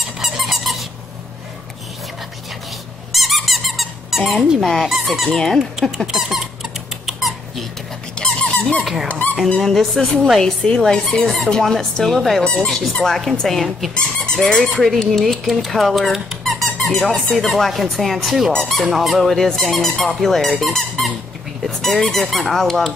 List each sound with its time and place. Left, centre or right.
0.0 s squeak: centre
3.1 s squeak: centre
4.6 s speech: centre
6.1 s squeak: centre
8.1 s squeak: centre
9.6 s speech: centre
13.9 s speech: centre
20.6 s squeak: centre
21.6 s speech: centre